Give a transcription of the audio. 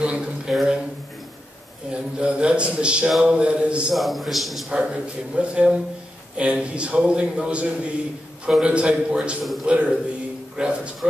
And comparing. And that's Michelle, that is Christian's partner who came with him. And he's holding, those are the prototype boards for the Blitter, the graphics